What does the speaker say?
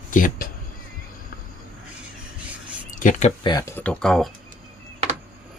7 7 กับ 8 ตัวเก่า